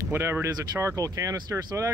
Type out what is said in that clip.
Whatever it is, a charcoal canister. So it